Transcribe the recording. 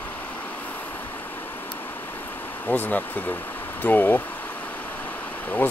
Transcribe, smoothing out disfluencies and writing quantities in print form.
Wasn't up to the door, but it wasn't.